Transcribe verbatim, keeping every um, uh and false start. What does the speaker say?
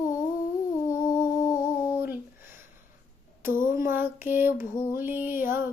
তোমাকে ভুলিয়া।